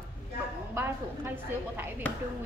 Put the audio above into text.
Đúng bài thuốc ngày xưa của Thái Viện Triều.